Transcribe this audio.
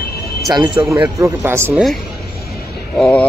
Chandni Chowk metro के पास में। और।